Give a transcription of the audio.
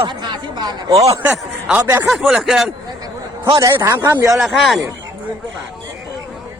50 บาท โอ้ เอาแบ่งกันคนละเครื่อง เท่าใดถามคำเดียวราคานี่ 10,000 กว่าบาท